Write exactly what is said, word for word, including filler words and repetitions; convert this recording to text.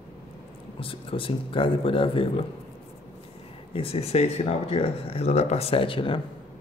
Com cinco casas depois da vírgula. Esse seis final podia arredondar para sete, né?